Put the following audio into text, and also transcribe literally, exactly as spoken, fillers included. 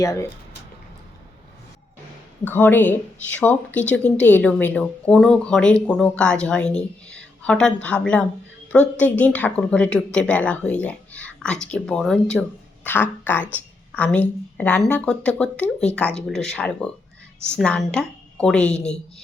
যাবে। ঘরে সব কিছু কিন্তু এলোমেলো, কোনো ঘরের কোনো কাজ হয়নি। হঠাৎ ভাবলাম প্রত্যেক দিন ঠাকুর ঘরে ঢুকতে বেলা হয়ে যায়, আজকে বরঞ্চ থাক কাজ, আমি রান্না করতে করতে ওই কাজগুলো সারব, স্নানটা করেই নিই।